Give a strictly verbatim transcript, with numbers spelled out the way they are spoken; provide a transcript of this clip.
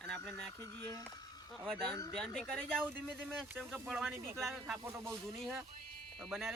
અને આપણે નાખી જઈએ. હવે ધ્યાન- ધ્યાનથી કરી જાવ ધીમે ધીમે, કેમ કે પડવાની બીક લાગે. ખાપોટો બહુ જૂની છે. તો બન્યા.